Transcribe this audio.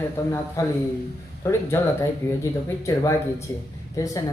તમને આ ખાલી થોડીક ઝલક આપી, હજી તો પિક્ચર બાકી છે. કે છે ને.